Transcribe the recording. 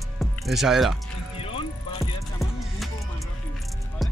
Esa era. El tirón para tirarse a mano un poco más rápido, ¿vale?